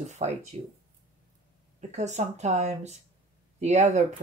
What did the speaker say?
To fight you. Because sometimes the other